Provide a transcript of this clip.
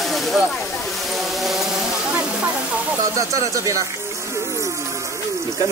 站在这边来。你跟。